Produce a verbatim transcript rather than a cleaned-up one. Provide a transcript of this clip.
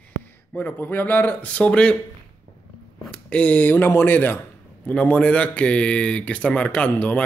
Bueno, pues voy a hablar sobre eh, una moneda, una moneda que, que está marcando,